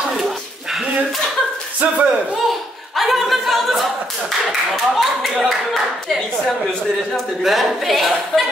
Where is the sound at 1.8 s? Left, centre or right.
Right.